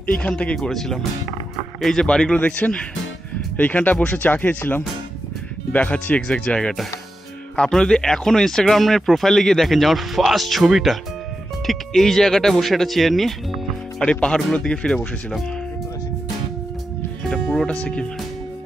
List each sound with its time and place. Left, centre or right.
0.1 s speech: centre
0.6 s speech: centre
17.2 s speech: centre